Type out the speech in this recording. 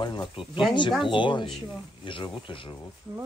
Тут Я не дам тебе тепло, ничего. и живут, и живут. Ну.